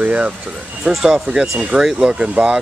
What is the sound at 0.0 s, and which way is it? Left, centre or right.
Speech, right.